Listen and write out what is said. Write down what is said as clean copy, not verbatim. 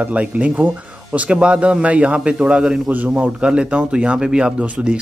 Like link हो। उसके बाद मैं यहाँ पे थोड़ा अगर इनको जूम आउट कर लेता हूँ तो यहाँ पे भी आप दोस्तों देख।